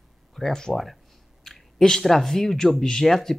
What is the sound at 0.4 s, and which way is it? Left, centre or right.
Speech, centre.